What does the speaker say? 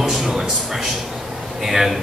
Emotional expression. And